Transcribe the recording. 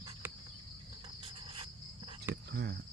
75